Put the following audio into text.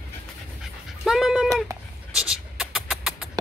Mama, mama.